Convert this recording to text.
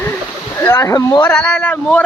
मोर आला ना मोर.